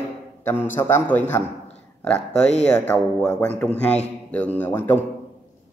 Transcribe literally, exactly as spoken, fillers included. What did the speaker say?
một trăm sáu mươi tám Tô Hiến Thành, đặt tới cầu Quang Trung hai, đường Quang Trung.